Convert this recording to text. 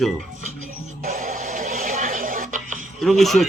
이런 게 쉬워.